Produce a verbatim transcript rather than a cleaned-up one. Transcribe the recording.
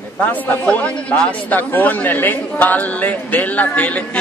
Basta con, basta con le palle della televisione.